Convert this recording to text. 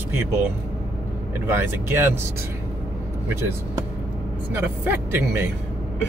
People advise against, which is, it's not affecting me.